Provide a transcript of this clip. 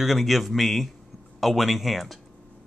You're going to give me a winning hand.